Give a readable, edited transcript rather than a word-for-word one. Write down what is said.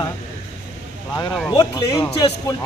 ఓట్లు ఏం చేసుకుంటే.